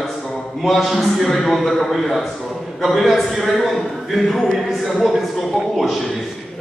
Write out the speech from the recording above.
Машівський район до Кобеляцького. Кобеляцький район, він другий після Глобинського по площаді.